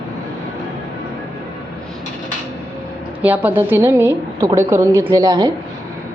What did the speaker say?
या पद्धतीने मी तुकडे करून घेतलेले आहे.